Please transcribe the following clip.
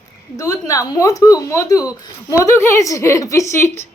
দুধ না, মধু, মধু, মধু খেয়েছে পিসির।